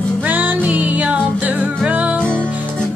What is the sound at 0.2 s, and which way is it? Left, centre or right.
Music, right.